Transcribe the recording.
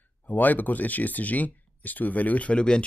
Why? Because HSG is to evaluate fallopian.